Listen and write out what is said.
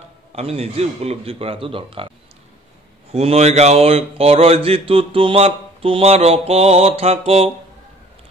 আমি নিজে উপলব্ধি কৰাটো দৰকাৰ। শুনৈ গাৱৈ কৰয় যিটো তোমাৰ কথাক।